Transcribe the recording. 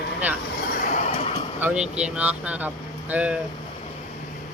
เนี่ย เอาจริงๆเนาะนะครับ เออ